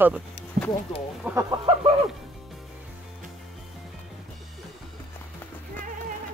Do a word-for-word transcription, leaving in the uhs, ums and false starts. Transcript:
Fuck off.